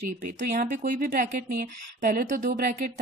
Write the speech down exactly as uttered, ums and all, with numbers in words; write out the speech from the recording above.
पे। तो यहाँ पे कोई भी ब्रैकेट नहीं है, पहले तो दो ब्रैकेट।